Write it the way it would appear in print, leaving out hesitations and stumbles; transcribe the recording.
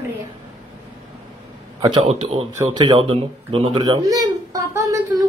اچھا، اوتھے جاؤ، دونوں دونوں ادھر جاؤ۔ نہیں پاپا، میں تہانوں۔